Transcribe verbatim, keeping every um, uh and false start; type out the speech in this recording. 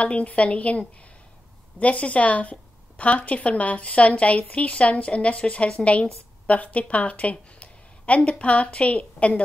Arlene Finnegan. This is a party for my sons. I had three sons and this was his ninth birthday party. In the party, in the